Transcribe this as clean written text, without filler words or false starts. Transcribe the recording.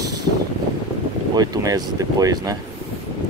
8 meses depois, né?